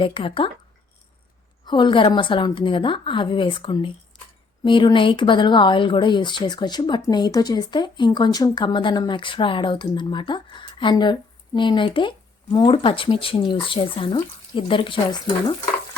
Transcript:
వేడెక్కాక హోల్ గరం మసాలా ఉంటుంది కదా, అవి వేసుకోండి. మీరు నెయ్యికి బదులుగా ఆయిల్ కూడా యూస్ చేసుకోవచ్చు, బట్ నెయ్యితో చేస్తే ఇంకొంచెం కమ్మదనం ఎక్స్ట్రా యాడ్ అవుతుందన్నమాట. అండ్ నేనైతే 3 పచ్చిమిర్చిని యూస్ చేశాను, ఇద్దరికి చేస్తున్నాను.